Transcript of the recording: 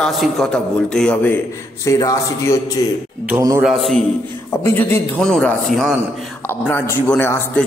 রাশির কথা বলতেই হবে, সেই রাশিটি হচ্ছে ধনু রাশি। আপনি যদি ধনু রাশি হন, আপনার জীবনে আসতে